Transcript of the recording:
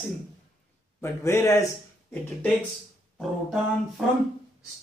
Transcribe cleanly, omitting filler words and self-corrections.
But whereas it takes proton from.